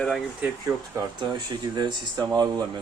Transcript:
Herhangi bir tepki yoktu kartta. Şu şekilde sistem algılamıyor.